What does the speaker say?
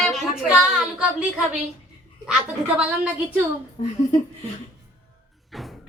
ফুচকা আলু কাবলি খাবি, আর তো দিতে পারলাম না কিছু।